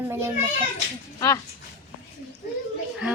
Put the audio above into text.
Ah.